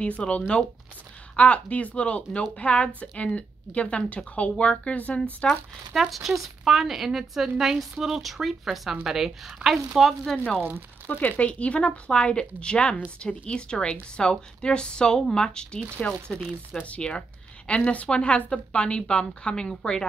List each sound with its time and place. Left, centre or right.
0.0 s speech: left
5.9 s speech: centre
10.3 s speech: centre
11.1 s a woman's voice: left; by 15.8 s centre
16.3 s speech: centre
16.8 s a woman's voice: left